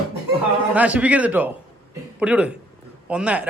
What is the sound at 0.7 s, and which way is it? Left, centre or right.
A man's voice, centre.